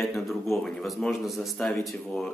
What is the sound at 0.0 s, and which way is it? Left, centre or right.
Speech, centre.